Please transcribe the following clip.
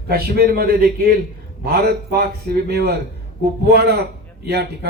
काश्मीरमध्ये देखील भारत पाक सीमेवर कुपवाडा या ठिकाणी.